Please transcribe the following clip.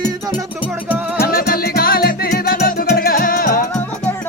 తన్నొద్దు కొడుకా. కన్న తల్లి కాలెత్తి దన్నొద్దు కొడుకా.